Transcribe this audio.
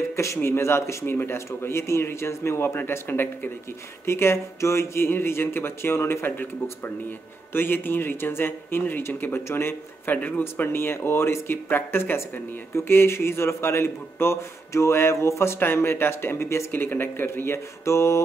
कश्मीर में, आज़ाद कश्मीर में टेस्ट होगा। ये तीन रीजन्स में वो अपना टेस्ट कंडक्ट करेगी, ठीक है। जो ये इन रीजन के बच्चे हैं उन्होंने फेडरल की बुक्स पढ़नी है। तो ये तीन रीजन्स हैं, इन रीजन के बच्चों ने फेडरल की बुक्स पढ़नी है और इसकी प्रैक्टिस कैसे करनी है, क्योंकि शहीद ज़ुल्फ़िकार अली भुट्टो जो है वो फर्स्ट टाइम में टेस्ट MBBS के लिए कंडक्ट कर रही है, तो।